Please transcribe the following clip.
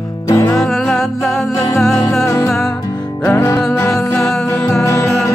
La la la la la la la la la la la la la.